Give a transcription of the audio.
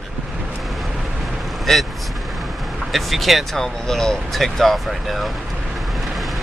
It's, if you can't tell, I'm a little ticked off right now.